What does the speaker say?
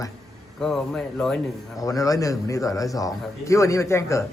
ก็ไม่ 101 ครับ อ๋อวันนั้น101วันนี้ต่อย102 ครับ คิดวันนี้มาแจ้งเกิด